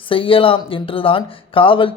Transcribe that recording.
செய்யலாம் என்றுதான் காவல்.